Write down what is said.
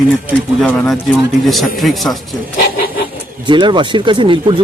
অভিনেত্রী পূজা ব্যানার্জি এবং ডিজে স্যাট্রিক্স আসছে। জেলার বাসীর কাছে নীলপুর।